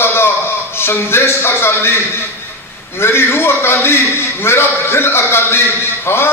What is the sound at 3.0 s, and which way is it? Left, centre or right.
A man's voice, left.